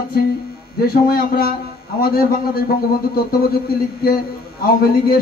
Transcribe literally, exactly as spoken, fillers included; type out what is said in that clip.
যে সময় আমরা আমাদের বাংলাদেশ বঙ্গবন্ধু তথ্য প্রযুক্তি লীগকে আওয়ামী লীগের।